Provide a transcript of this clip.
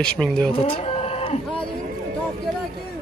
5000 деп атат.